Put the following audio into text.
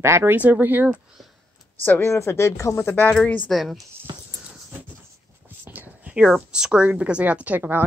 Batteries over here. So even if it did come with the batteries, then you're screwed because you have to take them out.